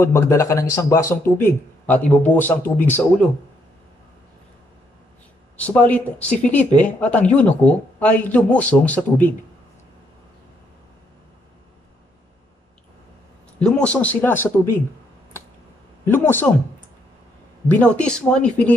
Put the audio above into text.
Magdala ka ng isang basong tubig at ibubuhos ang tubig sa ulo. Subalit si Felipe at ang eunuko ay lumusong sa tubig. Lumusong sila sa tubig. Lumusong. Binautismo ni Felipe.